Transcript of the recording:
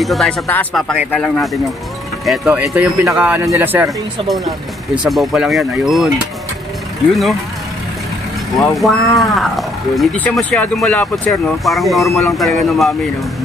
Dito tayo sa taas, papakita lang natin yung. Ito yung pinaka ano nila, sir. Ito yung sabaw namin. Yung sabaw pa lang yan, ayun. Yun, no. Wow. Wow. Yun, hindi siya masyado malapot, sir, no? Parang normal lang talaga no, mami, no?